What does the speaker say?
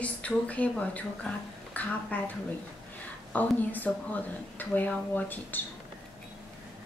Use two cable to car battery. Only support 12 voltage.